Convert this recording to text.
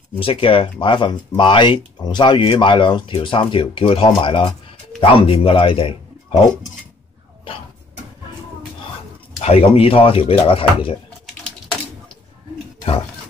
唔識嘅買一份買紅燒魚，買兩條三條，叫佢劏埋啦，搞唔掂噶啦你哋。好，係咁以劏一條俾大家睇嘅啫，嚇。